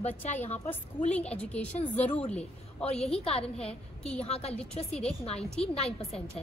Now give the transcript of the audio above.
बच्चा यहाँ पर स्कूलिंग एजुकेशन ज़रूर ले और यही कारण है कि यहाँ का लिटरेसी रेट 99% है।